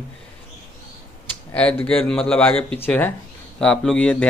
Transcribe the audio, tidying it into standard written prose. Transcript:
इर्द गिर्द मतलब आगे पीछे है, तो आप लोग ये ध्यान।